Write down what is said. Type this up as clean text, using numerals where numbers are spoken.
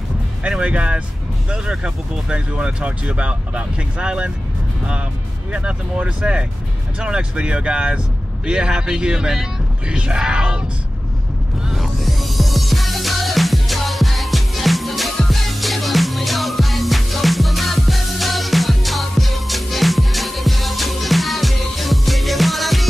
Anyway, guys, those are a couple cool things we want to talk to you about Kings Island. We got nothing more to say. Until our next video, guys, be a happy human. Peace out.